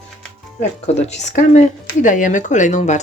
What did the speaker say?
Lekko dociskamy i dajemy kolejną warstwę.